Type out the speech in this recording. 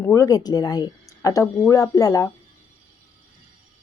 गूळ घेतलेला आहे. आता गूळ आपल्याला.